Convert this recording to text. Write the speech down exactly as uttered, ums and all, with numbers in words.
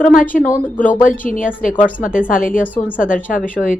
उपक्रमाची नोंद global genius रेकॉर्ड्समध्ये झालेली असून सदरच्या विश्व.